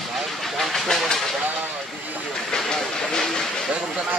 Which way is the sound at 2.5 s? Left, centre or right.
Centre.